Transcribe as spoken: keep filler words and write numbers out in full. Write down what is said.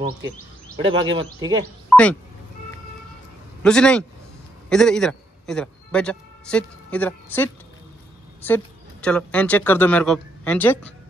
Okay बड़े भागे मत, ठीक है? नहीं लूसी नहीं, इधर इधर इधर बैठ जा, सिट इधर, सिट सिट। चलो हैंड चेक कर दो मेरे को, हैंड चेक।